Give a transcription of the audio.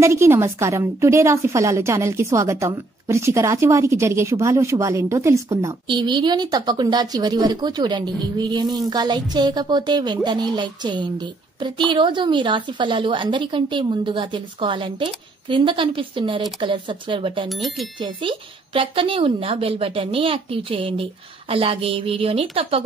అందరికీ నమస్కారం. టుడే రాశి ఫలాలు ఛానల్ కి స్వాగతం. వృశ్చిక రాశి వారికి జరిగే శుభాలో శుభాలేంటో తెలుసుకుందాం. ఈ వీడియోని తప్పకుండా చివరి వరకు చూడండి. ఈ వీడియోని ఇంకా లైక్ చేయకపోతే వెంటనే లైక్ చేయండి. ప్రతిరోజు మీ రాశి ఫలాలు అందరికంటే ముందుగా తెలుసుకోవాలంటే క్రింద కనిపిస్తున్న red colour subscribe button ని క్లిక్ చేసి ప్రక్కనే ఉన్న బెల్ బటన్ ని యాక్టివ్ చేయండి. అలాగే ఈ వీడియోని తప్పకుండా.